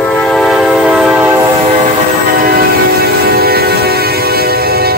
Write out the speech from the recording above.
(no speech)